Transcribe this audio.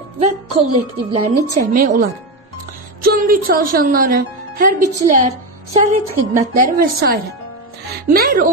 Və kollektivlərini çəkmək olar. Gömrük çalışanları, hərbiçilər, sərhəd xidmətləri və s. Məhz.